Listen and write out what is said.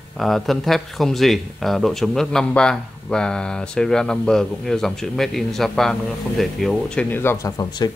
Thân thép không gỉ, độ chống nước 53 và serial number cũng như dòng chữ Made in Japan không thể thiếu trên những dòng sản phẩm Seiko.